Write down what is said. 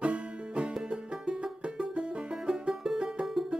(no speech)